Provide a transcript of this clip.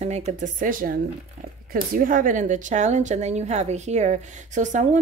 To make a decision, because you have it in the challenge and then you have it here. So someone